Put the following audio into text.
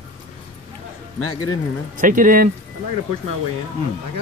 Matt, get in here, man. Take it in. I'm not going to push my way in.